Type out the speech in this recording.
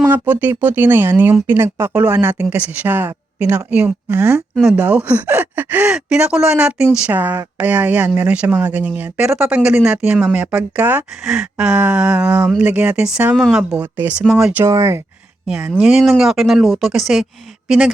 Mga puti-puti na yan, yung pinagpakuluan natin kasi siya. Ha? Ano daw? Pinakuluan natin siya, kaya yan, meron siya mga ganyan yan. Pero tatanggalin natin yan mamaya pagka lagay natin sa mga bote, sa mga jar. Yan, yan yung akin naluto kasi pinag